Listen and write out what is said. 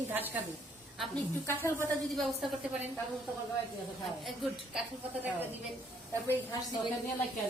ঘাস খাবে। আপনি একটু কাঁঠাল পাতা যদি ব্যবস্থা করতে পারেন, গুড, কাঁঠাল পাতাটা একটা দিবেন, তারপরে এই ঘাস দিবেন।